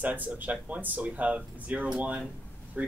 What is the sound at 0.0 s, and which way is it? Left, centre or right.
Speech, right.